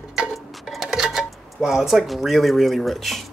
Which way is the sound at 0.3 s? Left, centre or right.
Centre.